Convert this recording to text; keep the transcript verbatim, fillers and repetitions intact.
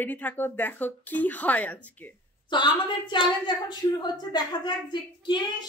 Ready থাকো, দেখো কি হয় আজকে। তো আমাদের চ্যালেঞ্জ এখন শুরু হচ্ছে, দেখা যাক যে কে।